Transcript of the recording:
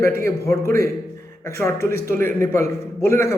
ব্যাটিংয়ে ভর করে 148 তোলে নেপাল। বলে রাখা।